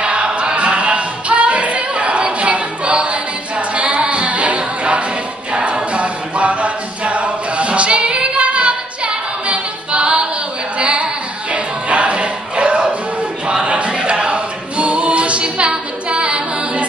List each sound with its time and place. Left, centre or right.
0.0 s a capella: right
5.5 s music: right
10.8 s a sound: right
13.5 s choir: right